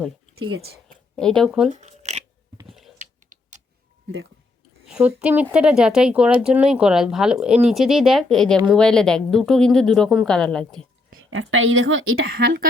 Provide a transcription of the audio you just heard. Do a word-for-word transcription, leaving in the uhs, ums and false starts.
ঠিক আছে। এইটাও খোল। দেখো। সত্যি মিথ্যাটা যাচাই করার জন্যই করা ভালো। এ নিচে দিয়ে দেখ, এই দেখ মোবাইলে দেখ, দুটো কিন্তু দুরকম কালার লাগছে। একটা এই দেখো, এটা হালকা।